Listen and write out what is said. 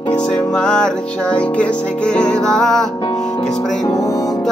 Que se marcha y que se queda, que es pregunta.